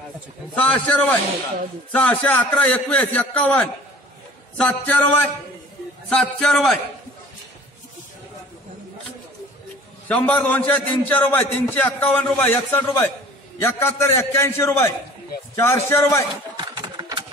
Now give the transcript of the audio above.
600 रुपये, 611, 21, 51, 700 रुपये, 700 रुपये, 100, 200, 300 रुपये, 351 रुपये, 61 रुपये, 71, 81 रुपये, 400 रुपये.